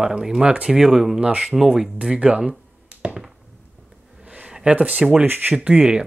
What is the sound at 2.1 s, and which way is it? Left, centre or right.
Speech, right.